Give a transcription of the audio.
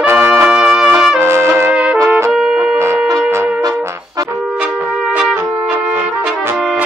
(no speech)